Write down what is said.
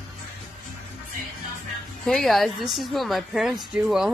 Hey guys, this is what my parents do while